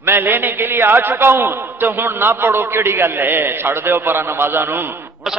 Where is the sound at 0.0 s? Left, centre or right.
Right.